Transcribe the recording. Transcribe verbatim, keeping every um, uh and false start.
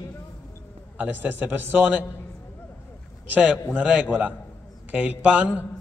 Alle stesse persone. C'è una regola che è il pan.